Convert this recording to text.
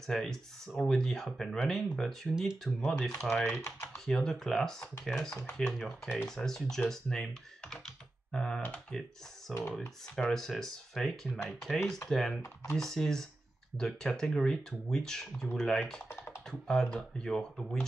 It's already up and running, but you need to modify here the class. Okay, so here in your case, as you just name it, so it's RSSFake in my case, then this is the category to which you would like to add your